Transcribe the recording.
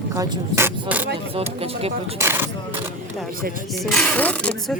Качу 700, 500, качки по 400. Так, 700, 500.